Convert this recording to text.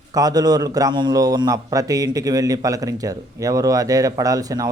కాదులూరు గ్రామంలో ఉన్న ప్రతి ఇంటికి వెళ్లి పలకరించారు. ఎవరూ అధైర్యపడాల్సిన.